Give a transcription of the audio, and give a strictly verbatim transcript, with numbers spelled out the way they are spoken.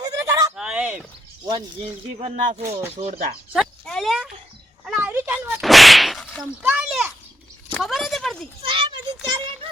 કરો. સાહેબ, વન જિંદગી પર ના છો- છોડતા. એટલે અને આયરી ચાલ વાત ધમકા લે, ખબર નથી પડતી. સાહેબ, હજી ચાર.